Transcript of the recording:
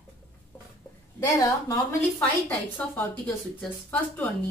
There are normally 5 types of optical switches. First one